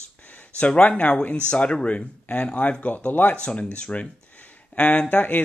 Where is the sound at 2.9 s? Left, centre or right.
Left.